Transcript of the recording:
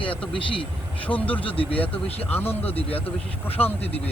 এত বেশি সৌন্দর্য দিবে, এত বেশি আনন্দ দিবে, এত বেশি প্রশান্তি দিবে।